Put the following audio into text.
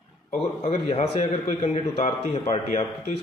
अगर यहाँ से अगर कोई कैंडिडेट उतारती है पार्टी आपकी, तो इस